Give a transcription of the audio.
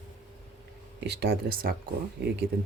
ಇಷ್ಟಾದರೆ ಸಾಕು. ಈಗ ಇದನ್ನು.